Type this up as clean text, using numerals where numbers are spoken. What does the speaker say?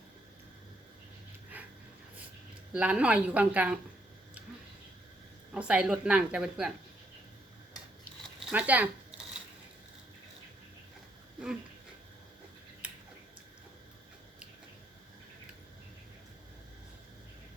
หลานน้อยอยู่กลางๆ เอาใส่รถนั่งจ้ะเพื่อนๆ มาจ้ะ